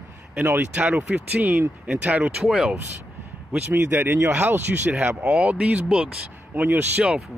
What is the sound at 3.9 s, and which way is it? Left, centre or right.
Speech, right.